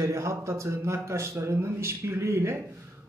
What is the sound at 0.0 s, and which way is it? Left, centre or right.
Speech, right.